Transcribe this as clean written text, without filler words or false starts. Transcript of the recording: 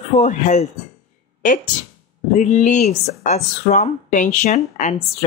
For health. It relieves us from tension and stress.